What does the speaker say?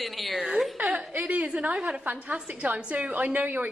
In here. It is, and I've had a fantastic time. So I know you're